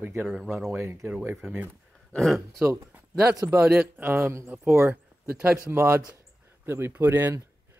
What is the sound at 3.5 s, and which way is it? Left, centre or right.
Speech, centre.